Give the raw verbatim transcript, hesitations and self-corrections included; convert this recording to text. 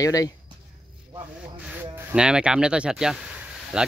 Vô đi. Nè mày cầm để tao xịt cho. Lỡ.